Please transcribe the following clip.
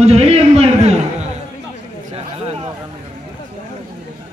கொஞ்சம் வெளியே இருந்து எடுத்துங்க.